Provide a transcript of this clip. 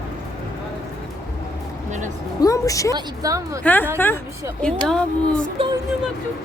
Neresi? Ulan bu şey. Ha, iddia mı? İddia gibi bir şey. İddia bu. Oynuyorlar çok.